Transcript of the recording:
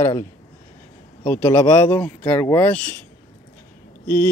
Al autolavado, car wash, y